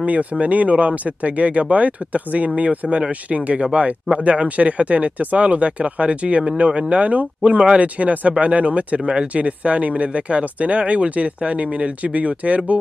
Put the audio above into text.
980 ورام 6 جيجا بايت والتخزين 128 جيجا بايت، مع دعم شريحتين اتصال وذاكرة خارجية من نوع النانو. والمعالج هنا 7 نانومتر مع الجيل الثاني من الذكاء الاصطناعي والجيل الثاني من ال GPU Turbo.